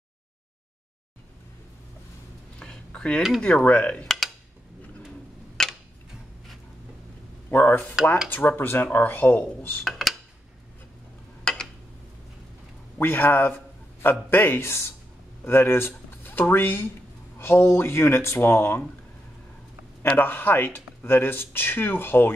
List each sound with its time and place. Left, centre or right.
2.6 s a sound: centre
3.3 s speech: centre
3.6 s speech: centre
5.6 s tick-tock: centre
7.5 s speech: left
9.8 s dishes: centre
11.5 s a sound: centre
12.9 s speech: left
20.2 s speech: left